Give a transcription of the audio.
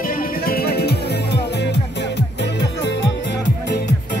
Я никогда с вами не танцевала, никогда. Только.